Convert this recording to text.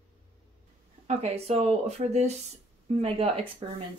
Okay, so for this mega experiment,